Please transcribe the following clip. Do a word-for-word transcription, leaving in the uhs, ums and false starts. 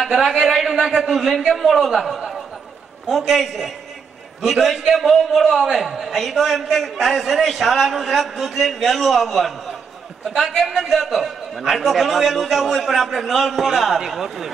ગ્રાહકે રાયડું નાખે, દૂધ લઈને કેમ મોડો લા? હું કે છે? દૂધ લઈને કેમ બહુ મોડો આવે? એ તો એમ કે તારે છે ને શાળાનું જરાક દૂધ લઈને વહેલું આવવાનું. તો કાં કેમ નથી જતો? હાલ તો ઘણું વહેલું જવું હોય, પણ આપણે નળ મોડા આવે.